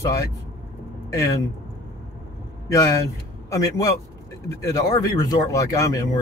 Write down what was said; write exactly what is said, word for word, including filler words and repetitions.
Sites. And guys, I mean, well, at an R V resort like I'm in, where